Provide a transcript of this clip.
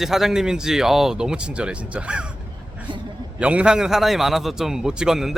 사장님인지 너무 친절해 진짜. 영상은 사람이 많아서 좀 못 찍었는데.